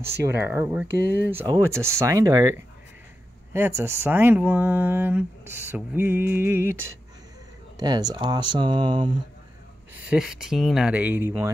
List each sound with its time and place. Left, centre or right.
0.2 s speech: centre
10.0 s speech: centre